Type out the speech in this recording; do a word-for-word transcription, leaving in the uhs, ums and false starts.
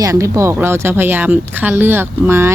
อย่างที่บอกเราจะพยายามคัดเลือกไม้